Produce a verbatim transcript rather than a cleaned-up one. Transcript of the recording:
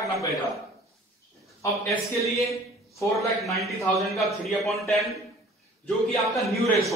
नब्बे हजार। अब एस के लिए four lakh ninety thousand का three upon ten, जो कि आपका न्यू रेशो।